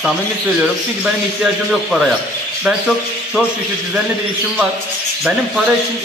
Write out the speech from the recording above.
Samimi söylüyorum çünkü benim ihtiyacım yok paraya. Ben çok çok şükür düzenli bir işim var. Benim para için